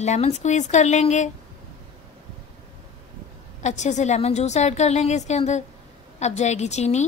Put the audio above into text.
Lemon squeeze कर लेंगे, अच्छे से lemon juice add कर लेंगे इसके अंदर। अब जाएगी चीनी।